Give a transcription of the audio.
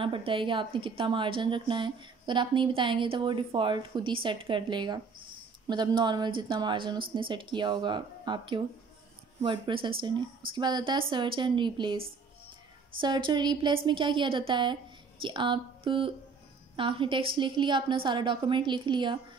पड़ता है कि आपने कितना मार्जिन रखना है। अगर आप नहीं बताएंगे तो वो डिफ़ॉल्ट खुद ही सेट कर लेगा, मतलब नॉर्मल जितना मार्जिन उसने सेट किया होगा आपके वर्ड प्रोसेसर ने। उसके बाद आता है search and replace. Search और रिप्लेस में क्या किया जाता है कि आपने टेक्स्ट लिख लिया, अपना सारा डॉक्यूमेंट लिख लिया।